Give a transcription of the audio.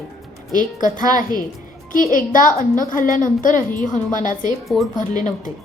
एक कथा आहे की एकदा अन्न खाल्ल्यानंतरही हनुमानाचे पोट भरले नव्हते.